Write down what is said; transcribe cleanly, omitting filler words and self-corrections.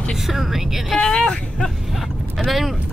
Oh my goodness. And then